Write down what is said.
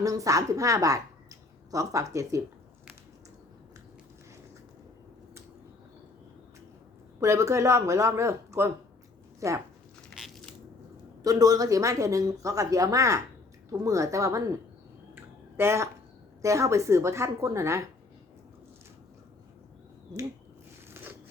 หนึ่ง35 บาท สองฝัก70ผู้ใดไม่เคยลองไปลองเด้อคน แซ่บ จนโดนก็สิมาเท่านึงเขาก็สิเอามาทุกมื้อแต่ว่ามัน แต่เฮาไปซื้อบ่ทันคนน่ะนะ